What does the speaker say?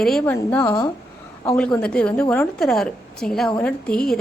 இறைவன் தான் அவங்களுக்கு வந்துட்டு வந்து உணர்த்துறாரு. சரிங்களா? உணர்த்தி.